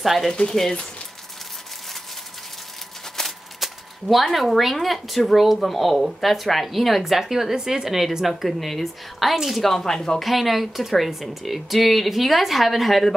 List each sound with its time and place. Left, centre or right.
0.0 s speech: centre
0.3 s speech: left
3.2 s a sound: centre
3.5 s a sound: centre
4.7 s speech: centre
8.5 s speech: centre
9.3 s speech: centre
9.6 s speech: centre
9.8 s speech: centre
10.2 s speech: centre